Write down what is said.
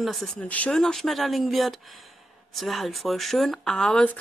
Dass es ein schöner Schmetterling wird. Es wäre halt voll schön, aber es